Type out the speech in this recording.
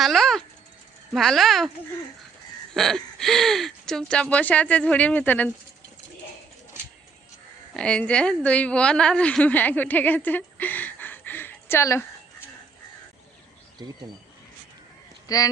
ভালো ভালো, চুপচাপ বসে আছে ঝুড়ির ভিতরে। এই যে দুই বোন আর ব্যাগ উঠে গেছে। চলো। টিকিটটা না। ট্রেন।